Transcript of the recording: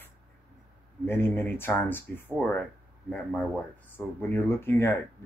many, many times before I met my wife. So when you're looking at